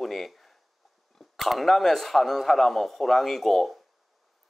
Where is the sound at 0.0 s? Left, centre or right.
Centre.